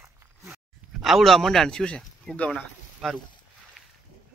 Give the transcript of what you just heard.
આવડું આ મંડાણ થયું છે ઉગવણા બારું.